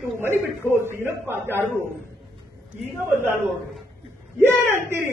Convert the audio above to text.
ಮನೆ ಬಿಟ್ಟು ಹೋದ ಸೀನಪ್ಪ ಆಚಾರರು ಈಗ ಬಂದಾರ ನೋಡ್ರಿ. ಏನಂತೀರಿ?